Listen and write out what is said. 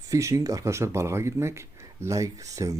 Fishing arkadaşlar, balığa gitmek. Like sevmek.